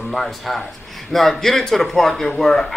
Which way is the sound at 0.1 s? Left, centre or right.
Centre.